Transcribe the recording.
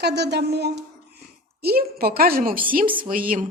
Додамо і покажемо всім своїм.